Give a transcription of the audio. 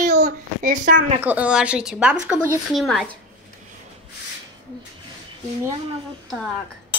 Сам наложить. Бабушка будет снимать. Примерно вот так.